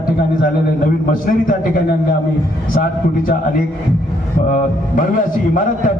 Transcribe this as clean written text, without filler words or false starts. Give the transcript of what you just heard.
ठिकाणी झालेले, नवीन मशिनरी त्या ठिकाणी आणल्या आम्ही. 60 कोटीच्या अनेक भव्य अशी इमारत त्या.